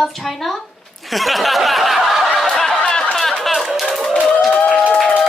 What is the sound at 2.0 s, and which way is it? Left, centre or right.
Snicker, centre.